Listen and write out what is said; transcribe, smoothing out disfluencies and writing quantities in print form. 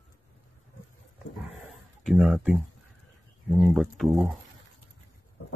Kinating yung bato.